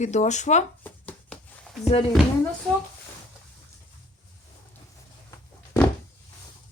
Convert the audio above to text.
Підошва, залізний носок.